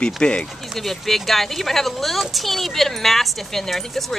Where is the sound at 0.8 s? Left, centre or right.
Centre.